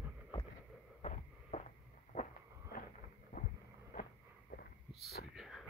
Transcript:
Let's see.